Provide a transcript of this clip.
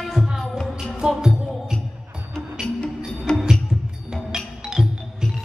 เขาสุดคุ้ม